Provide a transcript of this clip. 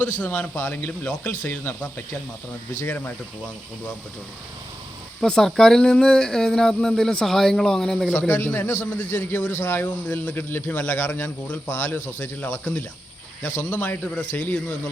30% പാലെങ്കിലും local sale നടത്താൻ പറ്റിയാൽ മാത്രമേ അത് വിജയകരമായിട്ട് കൊണ്ടുപോകാൻ പറ്റുള്ളൂ. ഇപ്പോൾ സർക്കാരിൽ നിന്ന് ഇതിനകത്ത് നിന്ന് എന്തെങ്കിലും സഹായങ്ങളോ അങ്ങനെ എന്തെങ്കിലും? സർക്കാരിൽ നിന്ന് എന്നെ സംബന്ധിച്ച് എനിക്ക് ഒരു സഹായവും ഇതിൽ നിന്ന് ലഭ്യമല്ല. കാരണം ഞാൻ കൂടുതൽ പാല് സൊസൈറ്റിയിൽ അളക്കുന്നില്ല. ഞാൻ സ്വന്തമായിട്ട് ഇവിടെ സെയിൽ ചെയ്യുന്നു.